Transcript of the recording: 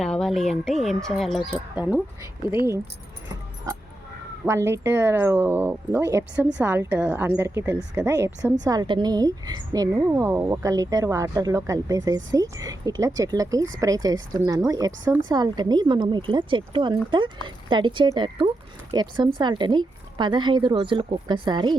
రావాలి అంటే ఏం చేయాలో చెప్తాను. ఇది 1 లీటర్లో ఎప్సమ్ సాల్ట్ అందరికీ తెలుసు కదా. ఎప్సమ్ సాల్ట్ని నేను 1 లీటర్ వాటర్లో కలిపేసేసి ఇట్లా చెట్లకి స్ప్రే చేస్తున్నాను. ఎప్సమ్ సాల్ట్ని మనం ఇట్లా చెట్టు అంతా తడిచేటట్టు ఎప్సమ్ సాల్ట్ని 15 రోజులకు ఒక్కసారి.